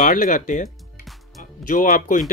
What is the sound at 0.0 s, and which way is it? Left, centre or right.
Speech, left.